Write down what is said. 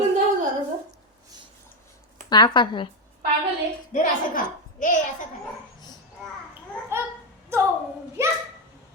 काय कसं? पागल आहे. धर, असं खा. ए, असं खा.